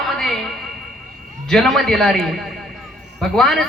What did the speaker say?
मध्ये जन्म दिला रे भगवान.